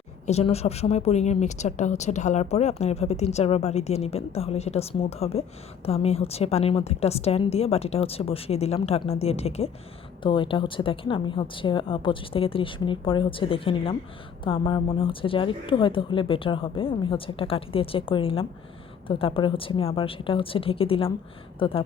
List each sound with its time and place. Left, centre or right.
0.3 s a woman's voice: left